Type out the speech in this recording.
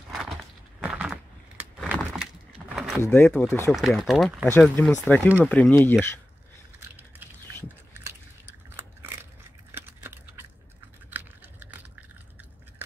То есть до этого ты все прятала, а сейчас демонстративно при мне ешь.